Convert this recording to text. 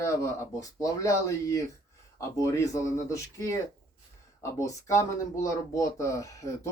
Або сплавляли їх, або різали на дошки, або з каменем була робота.